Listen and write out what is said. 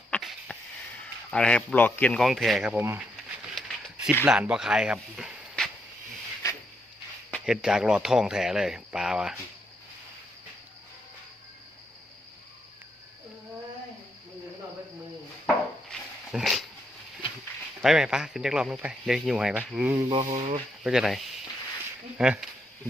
อะไรครับหลอกเกียนของแท้ครับผม10 ล้านบ่ขายครับ เฮ็ดจากหลอดทองแท้เลยปลาวะ ไปไหมป้าขึ้นจากรอบนึงไปเดี๋ยวหิวให้ปะ บ่ ไปจะไหน ฮะ